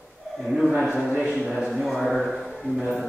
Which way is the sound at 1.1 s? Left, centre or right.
Centre.